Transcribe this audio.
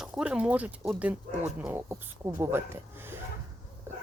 Кури можуть один одного обскубувати.